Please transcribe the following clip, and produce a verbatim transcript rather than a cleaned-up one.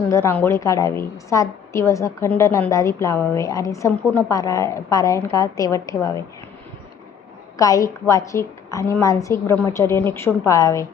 सुंदर रांगोळी काढावी. सात दिवस अखंड नंदादीप लावावे आणि संपूर्ण पारा पारायण काळ तेवत ठेवावे. कायिक, वाचिक आणि मानसिक ब्रह्मचर्य निक्षून पाळावे.